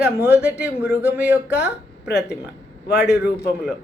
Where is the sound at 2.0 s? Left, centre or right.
Left.